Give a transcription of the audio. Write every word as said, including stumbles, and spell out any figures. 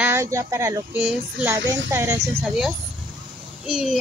Ya para lo que es la venta, gracias a Dios. Y